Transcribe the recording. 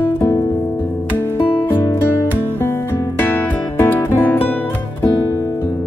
(no speech)